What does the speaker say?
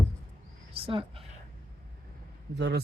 Все. Зараз.